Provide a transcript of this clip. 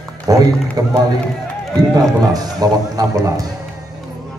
Poin kembali 15 lawan 16.